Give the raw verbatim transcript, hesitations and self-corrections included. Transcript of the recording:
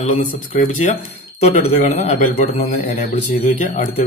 ഒന്ന് സബ്സ്ക്രൈബ് ചെയ്യുക. തൊട്ടടുത്ത് കാണുന്ന ആ ബെൽ ബട്ടൺ ഒന്ന് എനേബിൾ ചെയ്ത് വെക്കുക. അടുത്ത.